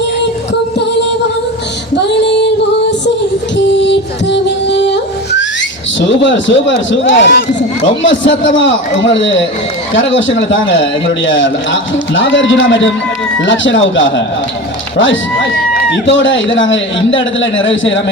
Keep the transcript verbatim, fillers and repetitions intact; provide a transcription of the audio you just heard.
கேட்கும் தலைவா, வளையல் ஓசை கேட்கவில்லையா? Super super super. ரொம்ப சத்தமா உங்களது கரகோஷங்களை தாங்க எங்களுடைய நா- நாகார்ஜுனா மற்றும் லக்ஷனாவுக்காக. ரைட், இதோட இதை நாங்க இந்த இடத்துல நிறைவு செய்யறோம்.